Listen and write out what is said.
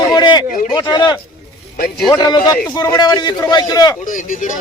कुरमुडे मोठ्यानं मोठ्यानं जात कुरमुड्यावर 20 रुपये किलो.